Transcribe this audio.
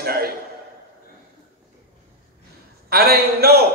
Scenario. And I know.